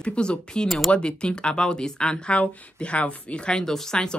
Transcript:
People's opinion, what they think about this and how they have kind of signed some.